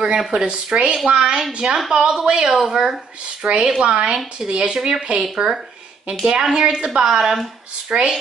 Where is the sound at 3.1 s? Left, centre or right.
Centre.